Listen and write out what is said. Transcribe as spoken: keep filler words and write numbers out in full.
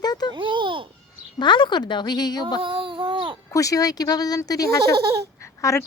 দাও তো, ভালো করে দাও। হি হি হি, খুশি হয়ে কিভাবে যেন তুই হাসো। আর।